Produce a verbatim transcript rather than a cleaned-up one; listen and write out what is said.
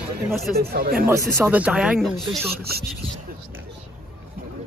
They must have, they must have saw the diagonals.